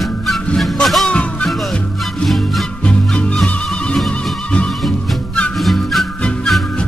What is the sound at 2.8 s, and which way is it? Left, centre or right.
Music, centre.